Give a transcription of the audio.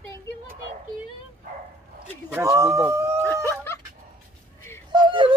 Thank you po, thank you. French Bulldog.